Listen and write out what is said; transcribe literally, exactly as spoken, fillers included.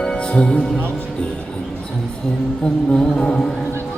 술이 한잔 생각나.